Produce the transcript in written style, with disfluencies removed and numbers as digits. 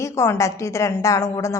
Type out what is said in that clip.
ഈ കോണ്ടാക്ട് ചെയ്ത് രണ്ടാളും കൂടെ.